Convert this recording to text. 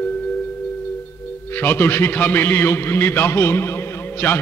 শত শিখা মেলি অগ্নি দাহন।